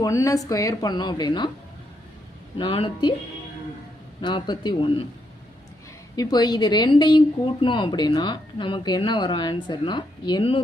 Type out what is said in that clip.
1 square பண்ணோம் அப்படின்னா 441. இப்போ இது ரெண்டையும் கூட்டணும் அப்படின்னா நமக்கு என்ன வரும் ஆன்சர்னா?